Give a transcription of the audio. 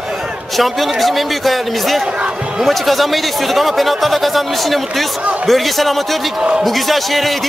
Şampiyonluk bizim en büyük hayalimizdi. Bu maçı kazanmayı da istiyorduk ama penaltılarla kazandığımız için de mutluyuz. Bölgesel amatör lig bu güzel şehre hediye.